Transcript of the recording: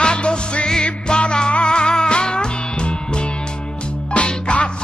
Sin parar.